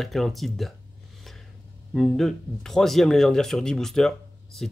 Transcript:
Atlantide. Une troisième légendaire sur 10 boosters. C'est